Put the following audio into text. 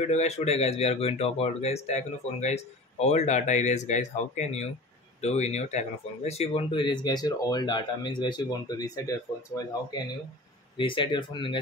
Video guys, today guys we are going to talk about guys Tecno phone guys, all data erase guys. How can you do in your Tecno phone guys? You want to erase guys your all data means guys you want to reset your phone. So guys, how can you reset your phone? And guys,